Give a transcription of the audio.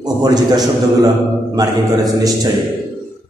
অপরিচিত শব্দগুলো মার্কিং করেছো নিশ্চয়ই।